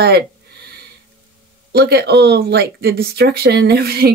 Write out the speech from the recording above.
But look at all like the destruction and everything.